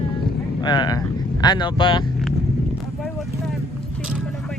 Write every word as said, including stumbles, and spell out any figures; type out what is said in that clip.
Ah, ano pa? Abay, wag na. Tingnan mo naman.